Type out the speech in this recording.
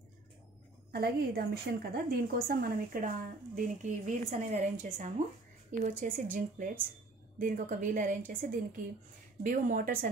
అలాగే ఇది ఆ మిషన్ కదా, దీనికోసం మనం ఇక్కడ దీనికి వీల్స్ అనేవి అరేంజ్ చేసాము. ఇవి వచ్చేసి జింక్ ప్లేట్స్. దీనికి ఒక వీల్ అరేంజ్ చేసి దీనికి బీవో మోటార్స్.